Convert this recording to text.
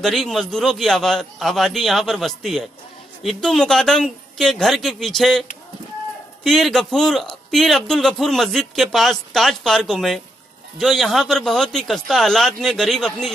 गरीब मजदूरों की आबादी यहाँ पर बसती है। इद्दू मुकादम के घर के पीछे पीर अब्दुल गफूर मस्जिद के पास ताज पार्क में, जो यहाँ पर बहुत ही खस्ता हालात में गरीब अपनी।